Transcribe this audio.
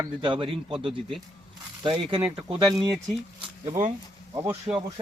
দিতে হবে রিং পদ্ধতিতে। তাই এখানে একটা কোদাল নিয়েছি এবং অবশ্যই অবশ্যই।